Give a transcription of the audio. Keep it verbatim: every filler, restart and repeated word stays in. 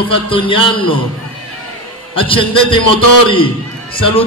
Fatto ogni anno. Accendete i motori, salutate.